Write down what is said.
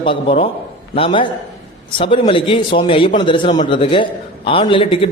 பார்க்க போகிறோம். நாம சபரிமலைக்கு சுவாமி ஐயப்பனை தரிசனம் பண்ணுறதுக்கு ஆன்லைனில் டிக்கெட்.